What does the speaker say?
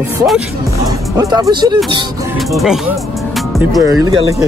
Fuck? What type of shit is this? Bro, he put, look at him.